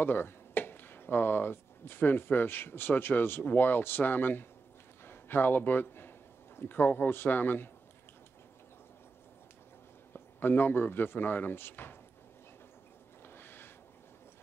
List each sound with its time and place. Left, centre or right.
0.0 s a man's voice: left
10.1 s speech: left
13.3 s a sound: left